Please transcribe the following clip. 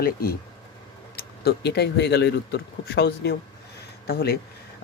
ই। তো এটাই হয়ে গেল এর উত্তর, খুব সহজ নিয়ম। তাহলে।